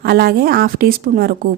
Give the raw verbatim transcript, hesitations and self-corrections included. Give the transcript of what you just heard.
అలాగే half tea spoon వరకు.